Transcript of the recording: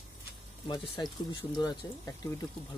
মাছের সাইজ খুবই সুন্দর আছে, অ্যাক্টিভিটি খুব ভালো।